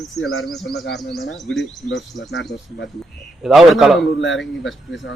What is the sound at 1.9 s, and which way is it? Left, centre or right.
Speech, left.